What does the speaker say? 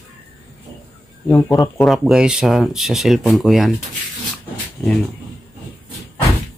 Yung kurap-kurap guys sa cellphone ko yan. Ayan.